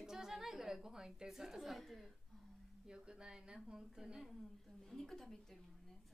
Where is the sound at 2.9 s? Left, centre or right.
Centre.